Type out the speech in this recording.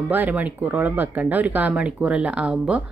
അരമണിക്കൂറോളം വെക്കണ്ട, ഒരു കാൽ മണിക്കൂറെല്ലാം ആകുമ്പോൾ.